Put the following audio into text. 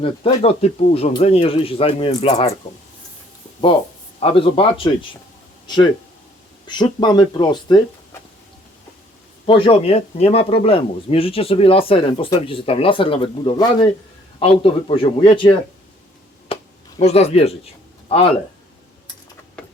Tego typu urządzenie, jeżeli się zajmujemy blacharką. Bo aby zobaczyć, czy przód mamy prosty, w poziomie nie ma problemu. Zmierzycie sobie laserem, postawicie sobie tam laser, nawet budowlany, auto wypoziomujecie, można zmierzyć. Ale